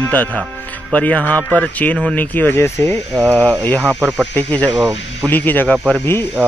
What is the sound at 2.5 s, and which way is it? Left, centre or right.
Speech, left.